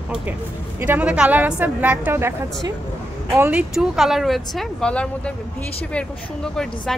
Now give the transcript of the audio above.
ওকে, এটার মধ্যে কালার আছে, ব্ল্যাকটাও দেখাচ্ছি। Only two colour রয়েছে। গলার মধ্যে ভি শেপে এরকম সুন্দর করে ডিজাইন।